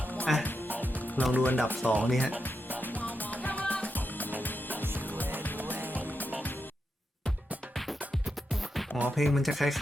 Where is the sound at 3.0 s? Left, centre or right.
Left.